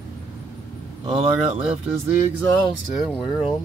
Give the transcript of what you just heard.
All I got left is the exhaust, and we're on